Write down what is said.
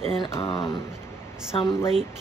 In some lake.